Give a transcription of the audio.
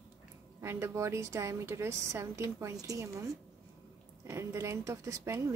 And the body's diameter is 17.3 mm, and the length of this pen